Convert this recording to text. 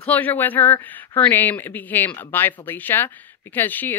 Closure with her. Her name became Bye Felicia because she